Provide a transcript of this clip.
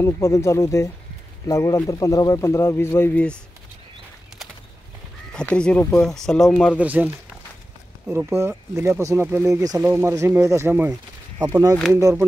उत्पादन चालू होते. लागवड अंतर 15 बाय 15, 20 बाय 20. खात्रीची रोपं, सल्ला व मार्गदर्शन. रोपं दिल्यापासून आपल्याला योग्य सल्ला व मार्गदर्शन मिळत असल्यामुळे आपण हा ग्रीन डॉर्फ.